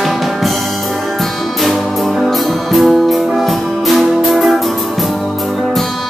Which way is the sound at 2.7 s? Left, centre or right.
Centre.